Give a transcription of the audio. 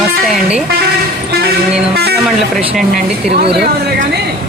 నమస్తే అండి, నేను మహిళా మండల ప్రెసిడెంట్ అండి, తిరువూరు.